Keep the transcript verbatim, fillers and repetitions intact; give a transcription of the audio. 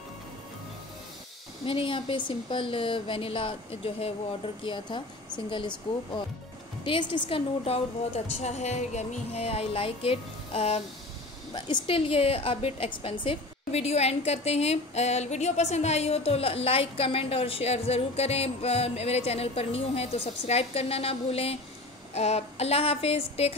मैंने यहाँ पे सिंपल वनीला जो है वो ऑर्डर किया था, सिंगल स्कूप, और टेस्ट इसका नो डाउट बहुत अच्छा है, यमी है, I like it. Still ये a bit expensive. Video and करते हैं। वीडियो पसंद आई हो तो लाइक, कमेंट और शेयर ज़रूर करें। मेरे चैनल पर न्यू हैं तो सब्सक्राइब करना ना भूलें। अल्लाह हाफिज़, टेक।